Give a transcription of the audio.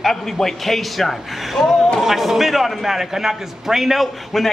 Ugly white K-Shine. I spit automatic, I knock his brain out when that.